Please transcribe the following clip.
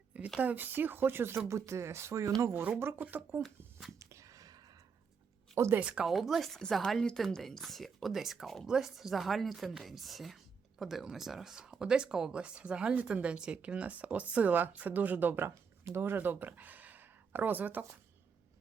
Вітаю всіх! Хочу зробити свою нову рубрику таку. Одеська область, загальні тенденції. Одеська область, загальні тенденції. Подивимось зараз. Одеська область, загальні тенденції, які в нас. О, сила, це дуже добре. Дуже добре. Розвиток.